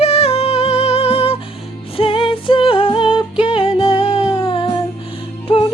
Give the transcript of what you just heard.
셀 수 없게 난.